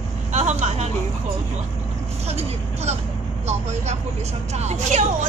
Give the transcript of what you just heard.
然后他马上离婚了。他的老婆就在婚礼上炸了。你骗我！